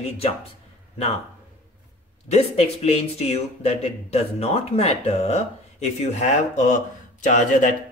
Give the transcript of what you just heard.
Jumps. Now, this explains to you that it does not matter if you have a charger that